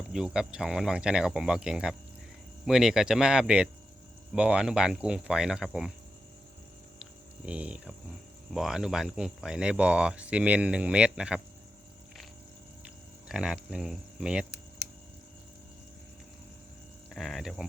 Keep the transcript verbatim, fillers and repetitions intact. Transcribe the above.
อยู่กับช่องวันวัง Channel กับผมบอเก่งครับ มื้อนี้ก็จะมาอัปเดต บ่ออนุบาลกุ้งฝอยเนาะครับผม นี่ครับผมบ่ออนุบาลกุ้งฝอยในบ่อซีเมนต์หนึ่งเมตรนะครับ ขนาด หนึ่ง เมตร อ่าเดี๋ยวผม